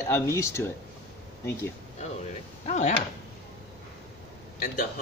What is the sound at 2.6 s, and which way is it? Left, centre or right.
Speech, left.